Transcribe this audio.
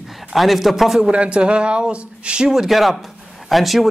And if the Prophet would enter her house, she would get up and she would